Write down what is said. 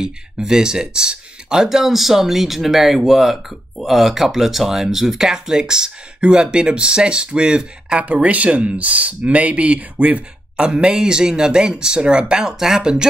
Visits. I've done some Legion of Mary work a couple of times with Catholics who have been obsessed with apparitions, maybe with amazing events that are about to happen.